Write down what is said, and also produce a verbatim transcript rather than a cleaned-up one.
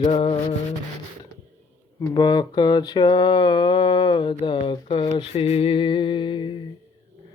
রাত, বাঁকা চাঁদ আকাশে।